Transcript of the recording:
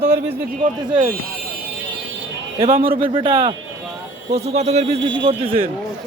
কত করে বীজ বিক্রি করতেছেন? এবার মুরব্বীর বেটা, কচু কত করে বীজ বিক্রি করতেছেন?